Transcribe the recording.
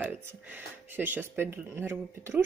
Все, сейчас пойду нарву петрушки.